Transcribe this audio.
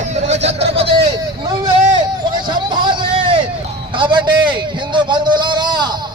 ఒక ఛత్రపతి, నువ్వే ఒక సంభాజీ. కాబట్టి హిందూ బంధువులారా,